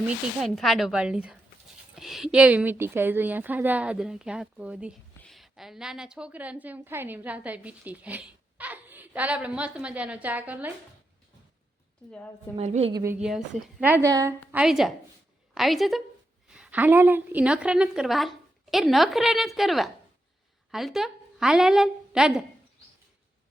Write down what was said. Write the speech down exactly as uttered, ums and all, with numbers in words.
મીઠી ખાઈને ખાડો પાડી લીધો. એવી મીઠી ખાઈ તો અહીંયા ખાધા જ રાખે આખો દી. નાના છોકરાને એમ ખાય ને એમ રાધા મીઠી ખાય. ચાલો, આપણે મસ્ત મજાનો ચા કરી લઈ. તું આવશે, મારી ભેગી ભેગી આવશે. રાધા, આવી જા, આવી જા તો. હાલ હાલ હાલ, એ નખરા નથી કરવા. હાલ, એ નખરા નથી કરવા. હાલ તો, હાલ હાલ હાલ રાધા.